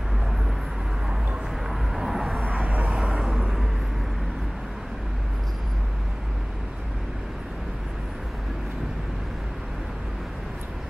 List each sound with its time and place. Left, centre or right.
1.7 s vehicle: centre
2.6 s vehicle: right
3.0 s vehicle: centre